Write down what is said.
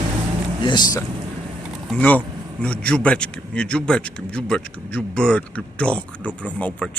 Jeszcze. No, no dziubeczkiem, nie dziubeczkiem, dziubeczkiem, dziubeczkiem, tak, dobra małpeczka.